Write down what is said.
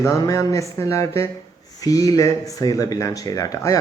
Sayılanmayan nesnelerde, viele sayılabilen şeylerde.